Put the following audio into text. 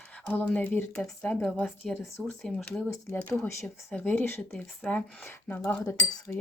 Головне, вірте в себе, у вас є ресурси і можливості для того, щоб все вирішити і все налагодити в своєму.